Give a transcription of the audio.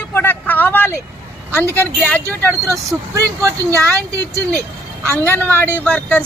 కూడా కావాలి. అందుకని గ్రాడ్యుయేట్ అడుగుతున్న సుప్రీంకోర్టు న్యాయం తీర్చింది. అంగన్వాడీ వర్కర్స్.